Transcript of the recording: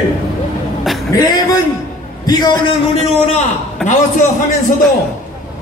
매번 비가 오나 눈이 오나 나와서 하면서도.